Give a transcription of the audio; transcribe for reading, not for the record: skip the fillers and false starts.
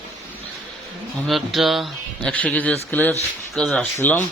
আমি একটা 100 কেজি স্কেলের কাজে আসছিলাম।